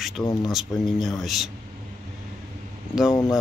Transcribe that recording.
Что у нас поменялось? Да, у нас.